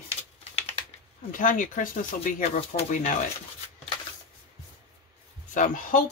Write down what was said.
I'm telling you, Christmas will be here before we know it. So I'm hoping.